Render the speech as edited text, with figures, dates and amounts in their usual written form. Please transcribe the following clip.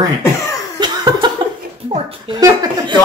Poor kid.